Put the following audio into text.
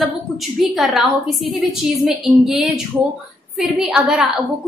वो कुछ भी कर रहा हो, किसी भी चीज में इंगेज हो, फिर भी अगर वो